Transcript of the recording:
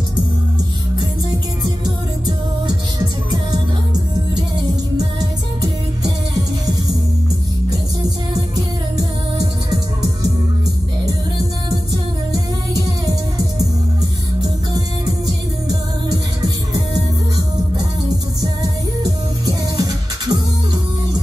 괜찮겠지 뭐래도 착한 얼굴에 네 말 들을 땐 괜찮잖아 그런 건 내 룰은 나만 정할래 yeah. 볼 거야 등지는 걸 나도 hold back 더 자유롭게.